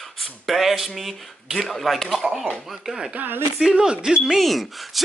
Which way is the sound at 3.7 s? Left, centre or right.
Right.